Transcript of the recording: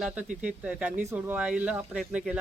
तर तिथे त्यांनी सोडवायला प्रयत्न केला.